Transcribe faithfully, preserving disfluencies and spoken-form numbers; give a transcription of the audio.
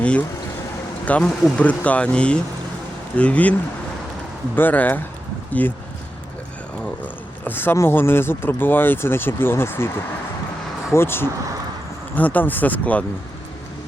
Там у Британії він бере і з самого низу пробивається на чемпіона світу. Хоч ну, там все складно.